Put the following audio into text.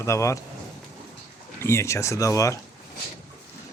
Da var. Yekəsi də var.